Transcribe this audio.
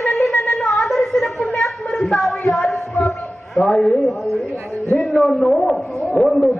ನನ್ನನ್ನು ಆದರಿಸಿದ ಪುಣ್ಯಾತ್ಮರು ತಾವು ಯಾರು ಸ್ವಾಮಿ? ತಾಯಿ, ನಿನ್ನನ್ನು ಒಂದು.